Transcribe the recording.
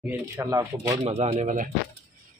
इंशाल्लाह आपको बहुत मज़ा आने वाला है।